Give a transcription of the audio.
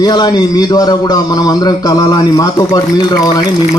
చేయాలని మీ ద్వారా కూడా మనం అందరం కలాలని, మాతో పాటు మీరు రావాలని మీ.